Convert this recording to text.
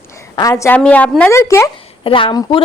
আজ আমি আপনাদেরকে রামপুর।